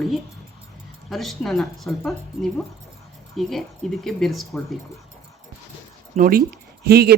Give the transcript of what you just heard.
ಅರಿಶಿನ ಸ್ವಲ್ಪ ನೀವು ಹೀಗೆ ಇದಕ್ಕೆ ಬೆರೆಸ್ಕೊಳ್ಬೇಕು. ನೋಡಿ, ಹೀಗೆ.